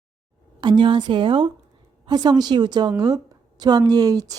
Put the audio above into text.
안녕하세요. 화성시 우정읍 조암리에 위치.